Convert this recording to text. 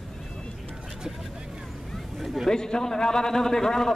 Ladies and gentlemen, how about another big round of